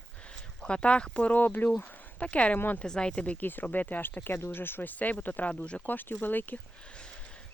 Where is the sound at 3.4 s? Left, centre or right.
Left.